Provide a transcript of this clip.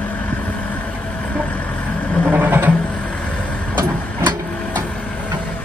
(no speech)